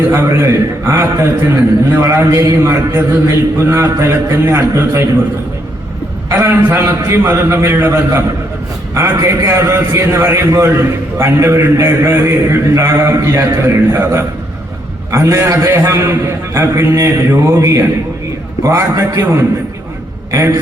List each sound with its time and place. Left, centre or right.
0.1 s a man's voice: right
6.3 s a man's voice: right
9.2 s a man's voice: right